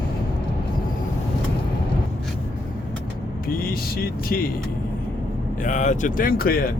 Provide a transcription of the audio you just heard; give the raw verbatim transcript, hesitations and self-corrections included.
비씨티. 야, 저 탱크에.